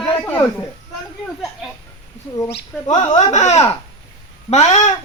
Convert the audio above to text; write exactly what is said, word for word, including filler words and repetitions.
কি হৈছে? জানো কি হৈছে? অ অ মা, মা।